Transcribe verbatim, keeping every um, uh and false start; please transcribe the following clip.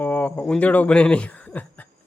ઉંદરડો બની નહીં.